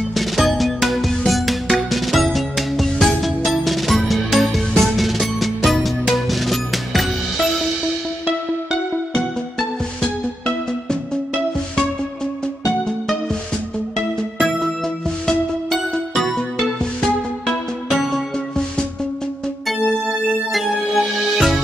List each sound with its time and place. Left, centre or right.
0.1 s music: centre
13.9 s music: centre
20.5 s music: centre